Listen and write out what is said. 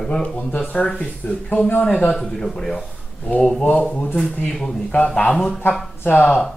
On the surface, 표면에다 두드려 보래요. Of a wooden table니까 나무 탁자.